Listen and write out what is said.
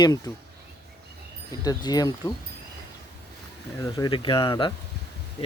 GM2, এটা GM2, এটা Granada.